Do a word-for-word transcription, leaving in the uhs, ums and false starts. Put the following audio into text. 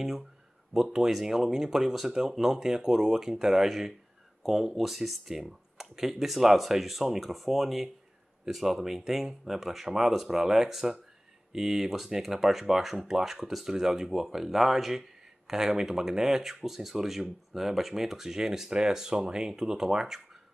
Botões em alumínio, porém você não tem a coroa que interage com o sistema. Ok? Desse lado sai de som, microfone, desse lado também tem, né, para chamadas, para Alexa. E você tem aqui na parte de baixo um plástico texturizado de boa qualidade, carregamento magnético, sensores de, né, batimento, oxigênio, estresse, sono, R E M, tudo automático.